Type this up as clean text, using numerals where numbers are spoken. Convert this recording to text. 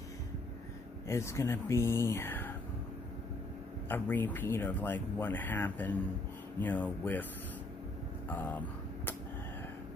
It's gonna be a repeat of like what happened, you know, with